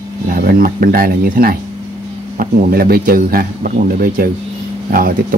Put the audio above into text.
Là bên mặt bên đây là như thế này, bắt nguồn đây là B trừ ha, bắt nguồn đây B trừ. Rồi tiếp tục.